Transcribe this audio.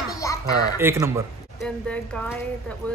हा, एक number. Then the guy that was